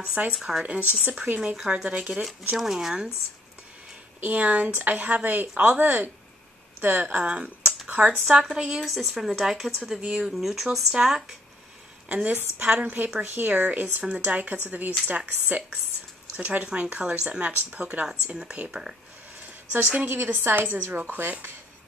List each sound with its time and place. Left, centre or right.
0.3 s speech: centre
1.2 s speech: right
1.5 s speech: centre
2.2 s speech: centre
4.2 s speech: right
8.3 s speech: centre
8.8 s speech: centre
12.1 s speech: right
12.4 s speech: right
17.5 s speech: right
17.7 s speech: right
20.1 s speech: right